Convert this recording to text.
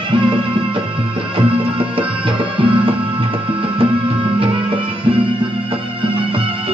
(no speech)